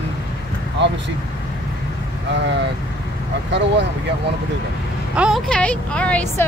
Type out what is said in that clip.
Obviously, a Kuttawa, and we got one a Paducah. Oh, okay. All right. So